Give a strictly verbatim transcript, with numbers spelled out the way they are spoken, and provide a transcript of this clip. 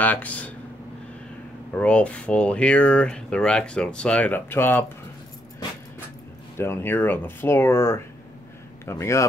Racks are all full here. The racks outside up top, down here on the floor, coming up.